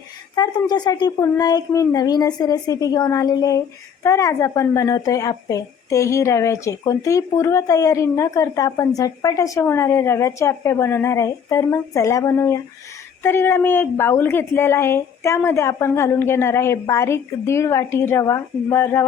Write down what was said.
तर तुमच्यासाठी पुन्हा एक मी नवीन अशी रेसिपी घेऊन आलेले आहे. तर आज आपण बनवतोय आप्पे, तेही रव्याचे. कोणतीही पूर्वतयारी न करता आपण झटपट असे होणारे रव्याचे आप्पे बनवणार आहे. तर मग चला बनवूया. तर इकडं मी एक बाऊल घेतलेला आहे, त्यामध्ये आपण घालून घेणार आहे बारीक 1.5 वाटी रवा. रवा.